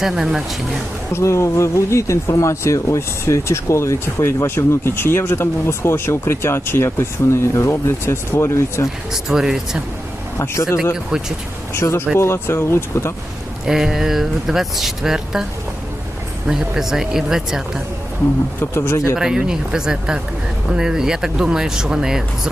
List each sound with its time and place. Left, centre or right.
0.0 s speech: centre
1.1 s speech: left
9.1 s speech: centre
10.5 s speech: left
13.7 s speech: centre
16.5 s speech: centre
18.6 s speech: left
19.1 s speech: centre